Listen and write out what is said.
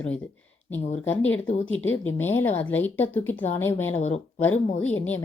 இது நீங்கள் ஒரு கரண்டி எடுத்து ஊற்றிட்டு இப்படி மேலே அது லைட்டாக தூக்கிட்டு தானே மேலே வரும். வரும்போது எண்ணெயை.